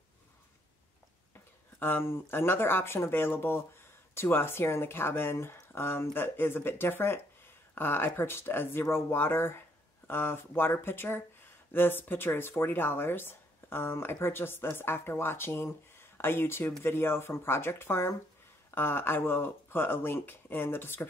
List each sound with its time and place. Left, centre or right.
1.8 s speech: left